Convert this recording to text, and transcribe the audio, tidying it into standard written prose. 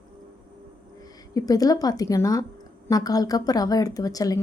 இப்போ இதில் பார்த்திங்கன்னா நான் 1/4 கப் ரவை எடுத்து வச்சேன்.